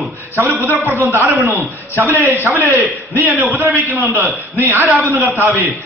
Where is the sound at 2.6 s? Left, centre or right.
Right.